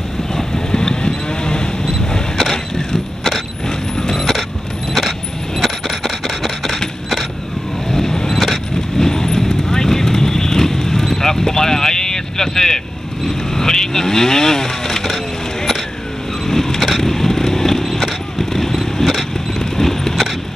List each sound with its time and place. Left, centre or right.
0.3 s vehicle: centre
0.7 s moo: left
2.3 s vehicle: centre
3.6 s mechanisms: centre
4.2 s a sound: centre
5.6 s a sound: centre
7.9 s vehicle: centre
16.4 s vehicle: centre
19.6 s clip-clop: centre